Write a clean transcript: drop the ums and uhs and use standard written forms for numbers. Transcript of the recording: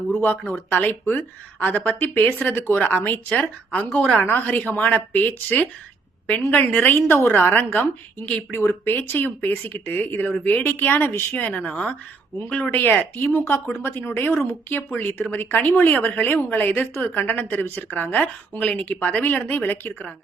உருவாக்குன ஒரு தலைப்பு, அதை பத்தி பேசுறதுக்கு ஒரு அமைச்சர், அங்க ஒரு அநாகரிகமான பேச்சு, பெண்கள் நிறைந்த ஒரு அரங்கம், இங்க இப்படி ஒரு பேச்சையும் பேசிக்கிட்டு, இதுல ஒரு வேடிக்கையான விஷயம் என்னன்னா, உங்களுடைய திமுக குடும்பத்தினுடைய ஒரு முக்கிய புள்ளி திருமதி கனிமொழி அவர்களே உங்களை எதிர்த்து ஒரு கண்டனம் தெரிவிச்சிருக்கிறாங்க. உங்களை இன்னைக்கு பதவியில இருந்தே விலக்கி இருக்கிறாங்க.